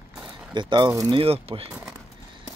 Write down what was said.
De Estados Unidos, pues.